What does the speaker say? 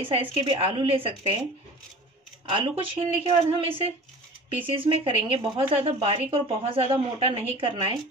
Size के भी आलू ले सकते हैं। आलू को छीलने के बाद हम इसे पीसेस में करेंगे, बहुत ज़्यादा बारीक और बहुत ज़्यादा मोटा नहीं करना है।